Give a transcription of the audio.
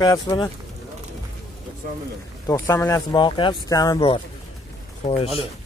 Qo'yapsiz buni? 90 million. 90 million baho qo'yapsiz, kami bor. Xo'sh.